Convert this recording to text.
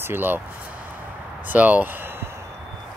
Too low. So.